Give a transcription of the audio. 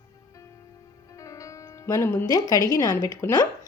మనం ముందే కడిగి నానబెట్టుకున్న.